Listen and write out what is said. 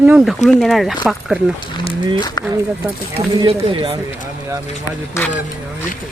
नेऊन ढकलून देणार आहे पाक करणं. मी आम्ही जातो आता फिरून. आम्ही येतोय, आम्ही माझे पोरं, आम्ही येतोय.